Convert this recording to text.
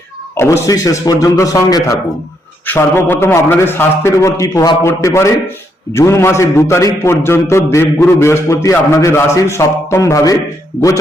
অবশ্যই শেষ পর্যন্ত সঙ্গে থাকুন। সর্বপ্রথম আপনাদের স্বাস্থ্যের উপর কি প্রভাব পড়তে পারে? জুন মাসের 2 তারিখ পর্যন্ত দেবগুরু বৃহস্পতি আপনাদের রাশির সপ্তম ভাবে গোচর।